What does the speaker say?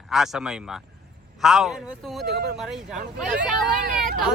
આ સમયમાં. હાવ. વસ્તુ હું તે ખબર મારે ઈ જાણવું. પૈસા હોય ને તો.